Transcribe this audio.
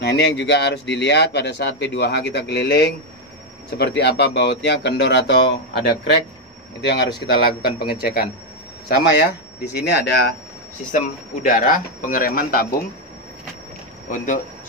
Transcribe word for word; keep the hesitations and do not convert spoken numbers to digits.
Nah, ini yang juga harus dilihat pada saat P dua H kita keliling, seperti apa bautnya, kendor atau ada crack, itu yang harus kita lakukan pengecekan. Sama ya, di sini ada sistem udara pengereman tabung untuk